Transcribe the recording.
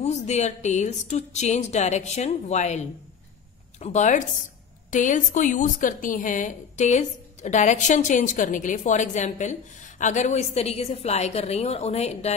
Use their tails to change direction while birds tails को use करती हैं tales direction change करने के लिए। फॉर एग्जाम्पल, अगर वो इस तरीके से फ्लाई कर रही हैं और उन्हें